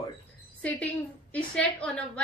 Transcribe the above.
Sitting is set on a